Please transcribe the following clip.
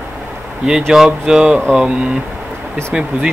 ये जॉब्स इसमें पोजीशन।